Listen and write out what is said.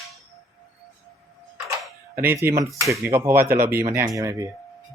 อันนี้ที่มันสึกนี่ก็เพราะว่าจระบีมันแห้งใช่ไหมพี่?